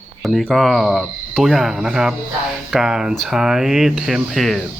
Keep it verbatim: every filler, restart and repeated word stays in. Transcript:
วันนี้ก็ตัวอย่างนะครับ การใช้ template.